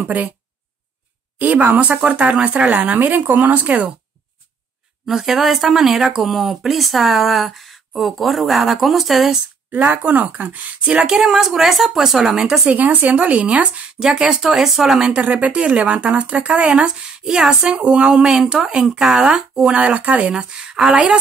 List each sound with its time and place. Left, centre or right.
0.0 s speech: right
1.4 s speech: right
5.1 s speech: centre
9.7 s speech: right; by 12.7 s centre
12.7 s speech: right
14.2 s speech: centre
15.1 s speech: right
20.3 s speech: centre